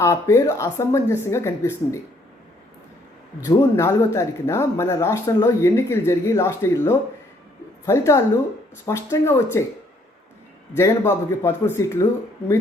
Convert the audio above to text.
ఆ పేరు అసమంజసంగా కనిపిస్తుంది. జూన్ 4వ తారీఖున మన రాష్ట్రంలో ఎన్నికలు జరిగి లాస్ట్ ఇయర్లో ఫలితాలు స్పష్టంగా వచ్చాయి. జగన్ బాబుకి 11 సీట్లు,